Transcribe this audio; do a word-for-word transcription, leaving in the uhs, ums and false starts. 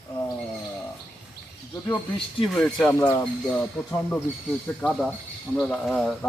আহ, যদিও বৃষ্টি হয়েছে, আমরা প্রচণ্ড বৃষ্টি হয়েছে, কাদা, আমরা আহ,